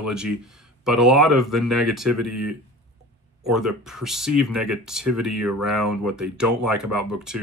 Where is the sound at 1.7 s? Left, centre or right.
Right.